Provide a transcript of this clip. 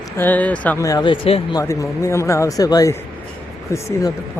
એ સામે આવે છે મારી મમ્મી, હમણાં આવશે ભાઈ. ખુશીનો.